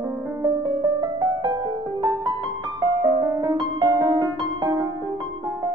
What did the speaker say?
(no speech)